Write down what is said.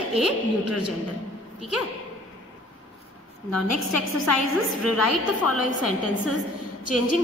A neuter gender. ठीक है। Now next exercise is rewrite the following sentences changing.